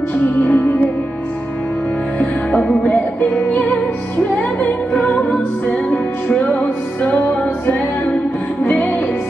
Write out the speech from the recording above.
A revving, yes, revving from a central source, and this.